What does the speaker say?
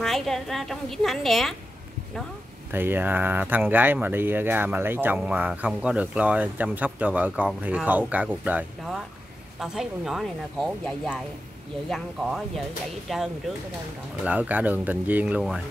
Hai ra trong Vĩnh Hạnh nè. Đó. Thì thân gái mà đi ra mà lấy chồng mà không có được lo chăm sóc cho vợ con thì khổ cả cuộc đời. Đó. Tao thấy con nhỏ này là khổ dài dài, giờ găng cỏ, giờ gãy trơn trước cái trơn rồi. Lỡ cả đường tình duyên luôn rồi.